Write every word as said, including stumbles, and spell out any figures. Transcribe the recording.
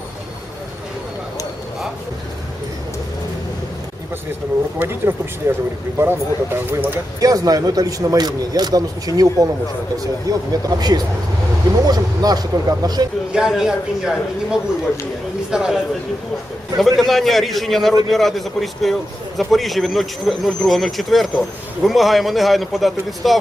Непосредственно руководителем, в том числе, я же говорю, Баран, вот это вимога. Я знаю, но это лично мое мнение. Я в данном случае не уполномочен это все делать, это общественность. И мы можем наши только отношения. Я не обвиняю, и не могу его обвинять, и не стараюсь его обвинять. На виконання рішення Народної ради Запорізької Запоріжжя від нуль другого нуль четвертого вимагаємо негайно подати у відставку.